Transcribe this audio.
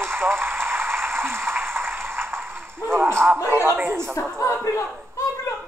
Tutto? Allora apro, va Maria, la bene, busta, Salvatore. Aprila, aprila.